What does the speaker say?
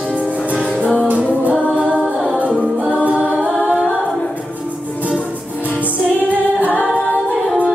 Oh, oh, oh, oh. Say that I love.